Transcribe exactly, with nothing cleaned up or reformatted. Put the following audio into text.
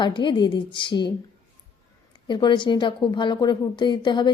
ফাটিয়ে দিয়ে দিচ্ছি। এরপরে চিনিটা খুব ভালো করে ফুটতে দিতে হবে।